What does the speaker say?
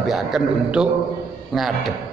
Akan untuk ngadep.